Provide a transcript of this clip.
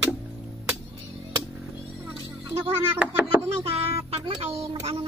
Kinukuha nga ako ni Carla doon ay sa Tarlac ay mag-ano.